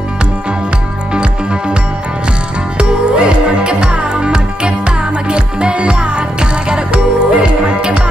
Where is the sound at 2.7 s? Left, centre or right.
Right.